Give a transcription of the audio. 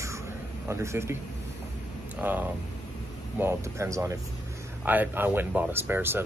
Under 50. Well, it depends on if I went and bought a spare set.